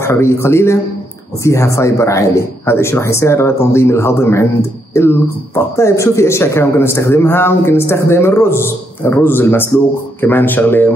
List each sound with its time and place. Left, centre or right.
0.0 s speech: centre